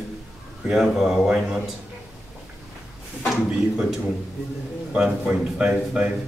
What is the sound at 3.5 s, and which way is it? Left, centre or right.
A man's voice, centre.